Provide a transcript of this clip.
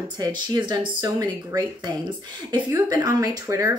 She has done so many great things. If you have been on my Twitter